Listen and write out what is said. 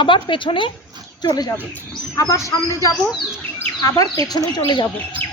আবার পেছনে চলে যাব, আবার সামনে যাব, আবার পেছনে চলে যাব।